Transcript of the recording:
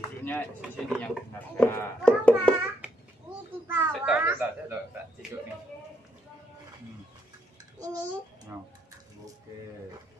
Duduknya di sini yang benar ya. Ini di bawah. Saya tak ciduk nih. Ini. Nah, oke.